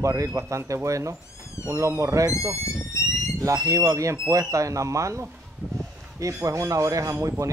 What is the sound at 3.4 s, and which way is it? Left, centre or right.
Speech, right.